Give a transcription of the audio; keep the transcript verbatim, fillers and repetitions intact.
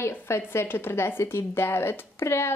F C četrdeset devet.